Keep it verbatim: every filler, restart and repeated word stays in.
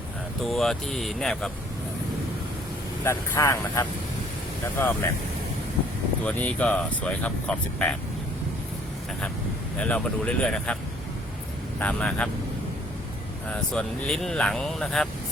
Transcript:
ตัวที่แนบกับ ด้านข้างนะครับ แล้วก็แม็ก ตัวนี้ก็สวยครับขอบ สิบแปด นะครับแล้วเรามาดูเรื่อยๆนะครับ ตามมาครับ ส่วนลิ้นหลังนะครับ